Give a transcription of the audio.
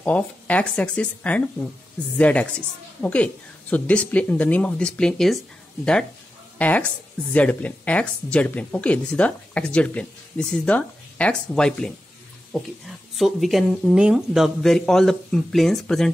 Of x-axis and z-axis. Okay, so this plane, the name of this plane is that XZ plane, XZ plane. Okay, this is the XZ plane, this is the XY plane. Okay, so we can name the very all the planes present.